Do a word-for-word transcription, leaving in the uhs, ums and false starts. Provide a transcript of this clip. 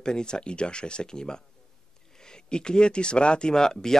Stepenica iđaše se k njima. I klijeti s vratima bija.